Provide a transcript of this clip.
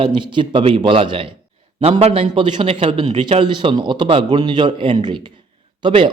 নিশ্চিতভাবেই বলা যায়। নাম্বার 9 পজিশনে খেলবেন রিচার্লিসন অথবা ঘূর্ণিঝড় এন্ড্রিক। তবে